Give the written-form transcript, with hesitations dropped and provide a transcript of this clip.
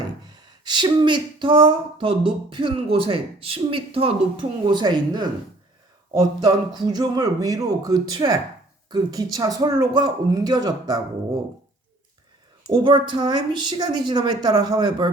10m 더 높은 곳에, 10m 높은 곳에 있는 어떤 구조물 위로 그 트랙, 그 기차 선로가 옮겨졌다고. Over time, 시간이 지남에 따라 however,